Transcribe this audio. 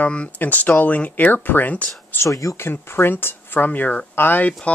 Installing AirPrint so you can print from your iPod.